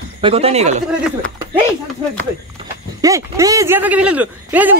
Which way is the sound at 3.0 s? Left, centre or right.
Centre.